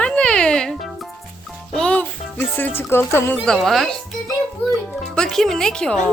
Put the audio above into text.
Anne. Of, bir sürü çikolatamız da var. İstediğim buydu. Bakayım ne ki o?